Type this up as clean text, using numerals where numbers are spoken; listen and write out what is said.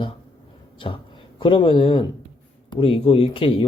자, 그러면은 우리 이거 이렇게.